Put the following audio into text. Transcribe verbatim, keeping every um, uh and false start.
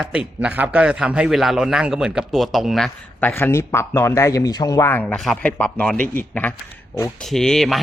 ติกนะครับก็จะทำให้เวลาเรานั่งก็เหมือนกับตัวตรงนะ แต่คันนี้ปรับนอนได้ยังมีช่องว่างนะครับ ให้ปรับนอนได้อีกนะ โอเคมา